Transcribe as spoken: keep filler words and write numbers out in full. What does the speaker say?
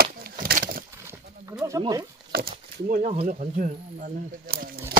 Nó sắp đấy. Mua nhau họ nó còn chưa.